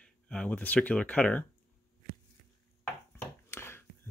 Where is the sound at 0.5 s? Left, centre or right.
Left.